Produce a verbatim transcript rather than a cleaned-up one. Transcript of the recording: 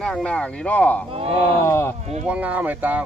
นางนาคนี่เนาะ ผูกว่างามให้ตา